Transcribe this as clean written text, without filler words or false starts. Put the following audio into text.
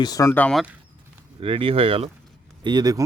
মিশ্রণটা আমার রেডি হয়ে গেল। এই যে দেখুন।